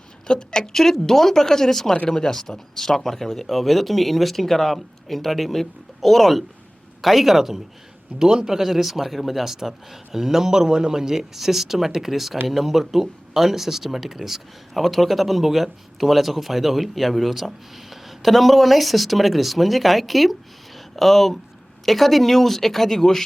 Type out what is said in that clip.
तर ॲक्च्युली दोन प्रकारचे रिस्क मार्केटमध्ये असतात स्टॉक मार्केटमध्ये. वेदर तुम्ही इन्व्हेस्टिंग करा, इंट्राडे, म्हणजे ओव्हरऑल काही करा तुम्ही, दोन प्रकारचे रिस्क मार्केटमध्ये असतात. नंबर वन म्हणजे सिस्टमॅटिक रिस्क आणि number two unsystematic risk. आपण थोडक्यात आपण बघूयात, तुम्हाला याचा खूप फायदा होईल या व्हिडिओचा. तर नंबर वन आहे सिस्टमॅटिक रिस्क. म्हणजे काय की एखादी न्यूज, एखादी गोष्ट.